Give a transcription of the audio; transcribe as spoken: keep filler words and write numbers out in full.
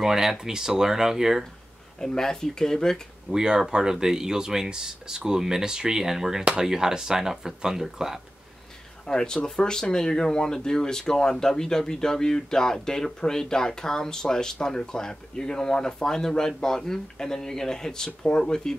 Everyone, Anthony Salerno here. And Matthew Kabick. We are a part of the Eagles Wings School of Ministry, and we're going to tell you how to sign up for Thunderclap. Alright, so the first thing that you're going to want to do is go on w w w dot dataparade dot com slash thunderclap. You're going to want to find the red button, and then you're going to hit support with